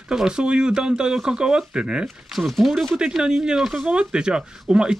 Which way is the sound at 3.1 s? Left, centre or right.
Centre.